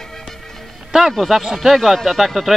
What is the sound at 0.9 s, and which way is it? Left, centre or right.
Speech, centre.